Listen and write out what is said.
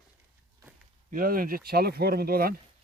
Biraz önce çalı formunda olan.